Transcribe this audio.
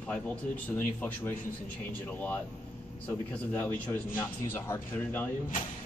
Supply voltage, so any fluctuations can change it a lot. So because of that, we chose not to use a hard-coded value.